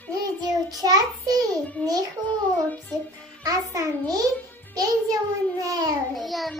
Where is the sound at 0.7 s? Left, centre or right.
Right.